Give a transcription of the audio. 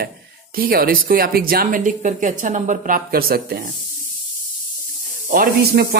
ठीक है, और इसको आप एग्जाम में लिख करके अच्छा नंबर प्राप्त कर सकते हैं। और भी इसमें।